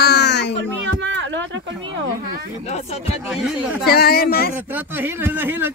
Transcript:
Los colmillos más, los otros colmillos. Los otros dientes. Se va a ver más. El retrato de Gilo, Gilo.